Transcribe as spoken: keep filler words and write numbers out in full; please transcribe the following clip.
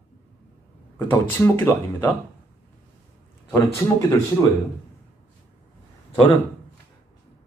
그렇다고 침묵기도 아닙니다. 저는 침묵기도를 싫어해요. 저는.